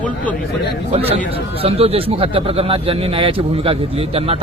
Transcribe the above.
बोलतो मी, पण पण संतोष देशमुख हत्या प्रकरणात ज्यांनी न्यायाची भूमिका घेतली त्यांना.